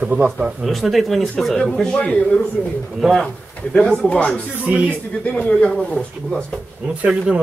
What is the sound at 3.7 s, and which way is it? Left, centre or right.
Speech, centre.